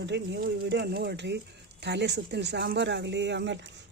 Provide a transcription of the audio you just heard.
ನೋಡಿರಿ, ನೀವು ಈ ವಿಡಿಯೋ ನೋಡಿರಿ. ತಾಲೆ ಸುತ್ತಿನ ಸಾಂಬಾರಾಗಲಿ, ಆಮೇಲೆ.